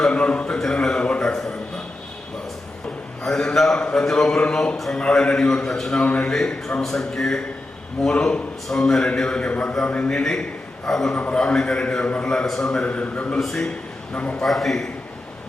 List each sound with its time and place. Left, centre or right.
0.1 s a sound: left
3.2 s a sound: centre
3.9 s a man's voice: centre
6.0 s a man's voice: left
9.5 s a man's voice: left
10.8 s a man's voice: centre
11.1 s a man's voice: left
12.8 s a man's voice: left
13.4 s a man's voice: centre
14.1 s a man's voice: left
14.4 s a man's voice: centre